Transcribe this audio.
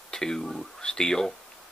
to steel.